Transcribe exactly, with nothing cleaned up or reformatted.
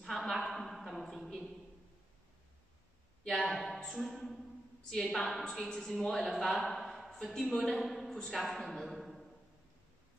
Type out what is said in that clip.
Har magten, der må gribe ind. Jeg er sulten, siger et barn måske til sin mor eller far, for de må da kunne skaffe noget mad.